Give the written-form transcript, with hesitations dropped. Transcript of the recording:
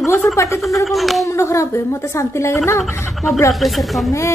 ବସ୍ର ପାଟିତୁଣ୍ଡରେ କ'ଣ ମୋ ମୁଣ୍ଡ ଖରାପ ହୁଏ? ମତେ ଶାନ୍ତି ଲାଗେ ନା, ମୋ ବ୍ଲଡ ପ୍ରେସର କମେ।